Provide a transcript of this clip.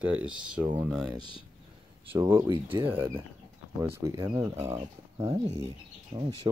Guy is so nice. So what we did was we ended up, hi, oh, show.